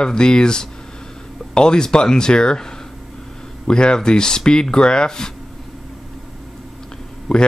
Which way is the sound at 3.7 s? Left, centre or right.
Left.